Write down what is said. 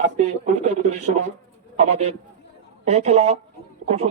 আজকে পুরস্কার বিতরণী সভা আমাদের এই খেলা খুব।